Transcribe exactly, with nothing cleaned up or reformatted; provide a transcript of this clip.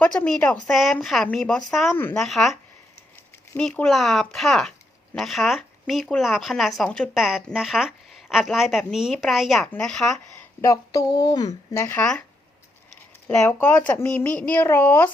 ก็จะมีดอกแซมค่ะ มี blossom นะคะ มีกุหลาบค่ะนะคะ มีกุหลาบขนาด สองจุดแปด นะคะ อัดลายแบบนี้ปลายหยักนะคะ ดอกตูมนะคะ แล้วก็จะมี mini rose.